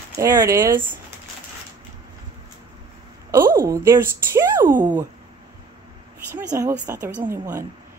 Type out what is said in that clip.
There it is. Oh, there's two. For some reason, I always thought there was only one.